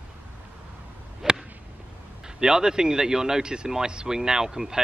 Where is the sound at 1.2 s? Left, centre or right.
Centre.